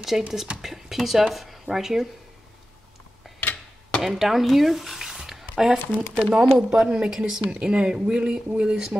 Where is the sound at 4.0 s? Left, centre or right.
Centre; by 8.7 s right.